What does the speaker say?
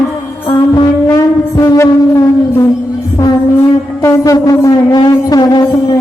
আমার নাম প্রিয়ম নন্দী। আমি একটা সুকুমার রায়ের ছড়া।